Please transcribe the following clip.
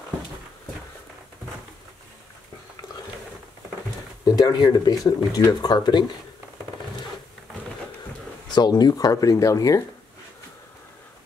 And down here in the basement, we do have carpeting. It's all new carpeting down here.